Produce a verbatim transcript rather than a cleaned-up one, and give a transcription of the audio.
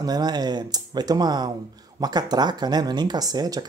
Não é, é, vai ter uma, uma catraca, né? Não é nem cassete, é.